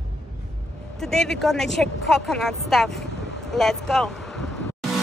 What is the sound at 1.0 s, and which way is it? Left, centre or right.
A woman's voice, centre.